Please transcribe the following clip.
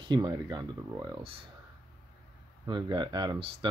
He might have gone to the Royals. And we've got Adam